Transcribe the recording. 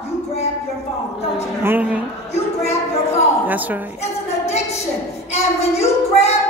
You grab your phone, don't you? Mm-hmm. You grab your phone. That's right. It's an addiction. And when you grab